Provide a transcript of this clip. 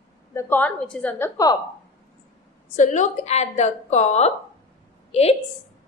The corn which is on the cob. So look at the cob. It's